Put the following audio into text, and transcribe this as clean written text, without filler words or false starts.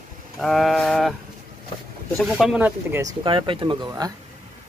Susubukan mo natin ito guys kung kaya pa ito magawa.